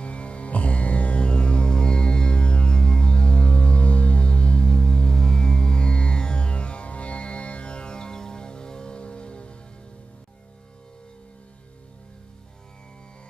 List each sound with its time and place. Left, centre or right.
0.0 s music: left